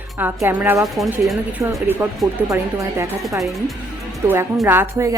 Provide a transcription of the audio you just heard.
Camera বা phone, সেই জন্য কিছু রেকর্ড করতে পারিনি, তোমাদের দেখাতে পারিনি। তো এখন রাত হয়ে গেছে।